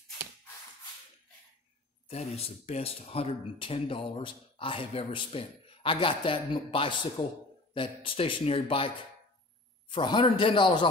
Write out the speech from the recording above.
That is the best $110 I have ever spent. I got that bicycle, that stationary bike, for $110 off.